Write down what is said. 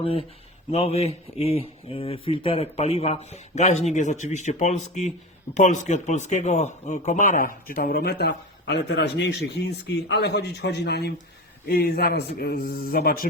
Nowy i filterek paliwa. Gaźnik jest oczywiście polski, polski od polskiego Komara, czy tam Rometa, ale teraźniejszy chiński, ale chodzić chodzi na nim i zaraz zobaczymy.